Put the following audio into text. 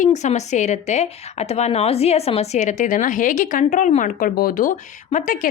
ಸಮಸ್ಯೆ ಇರುತ್ತೆ ಅಥವಾ ನಾಸಿಯಾ ಸಮಸ್ಯೆ ಇರುತ್ತೆ, ಇದನ್ನು ಹೇಗೆ ಕಂಟ್ರೋಲ್ ಮಾಡ್ಕೊಳ್ಬೋದು ಮತ್ತು.